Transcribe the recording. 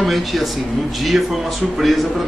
Realmente, assim, no dia foi uma surpresa para